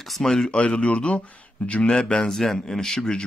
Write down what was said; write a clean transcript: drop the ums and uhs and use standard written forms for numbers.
Kısma ayrılıyordu. Cümleye benzeyen yani şüphe.